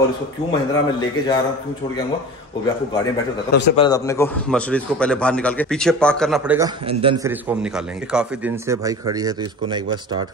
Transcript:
और इसको क्यों महिंद्रा में लेके जा रहा हूँ, क्यों छोड़ के आऊंगा, वो भी आपको गाड़ी में बैठे बताता हूँ। सबसे पहले तो अपने को मर्सिडीज को पहले बाहर निकाल के पीछे पार्क करना पड़ेगा एंड then फिर इसको हम निकालेंगे। काफी दिन से भाई खड़ी है तो इसको ना एक बार स्टार्ट।